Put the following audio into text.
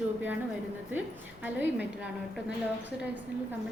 രൂപയാണ് വരുന്നത്. അലോയ് മെറ്റലാണ് കേട്ടോ. നല്ല ഓക്സിഡൈസിൽ.